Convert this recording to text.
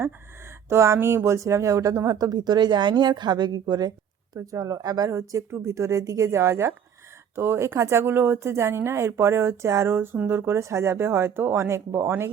তো আমি বলছিলাম যে ওটা তোমার তো ভিতরে যায়নি, আর খাবে কি করে। তো চলো এবার হচ্ছে একটু ভিতরের দিকে যাওয়া যাক। তো এই খাঁচাগুলো হচ্ছে জানি না, এরপরে হচ্ছে আরও সুন্দর করে সাজাবে হয়তো, অনেক অনেক।